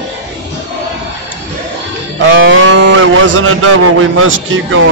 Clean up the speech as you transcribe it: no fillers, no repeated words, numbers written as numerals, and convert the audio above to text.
Oh, it wasn't a double. We must keep going.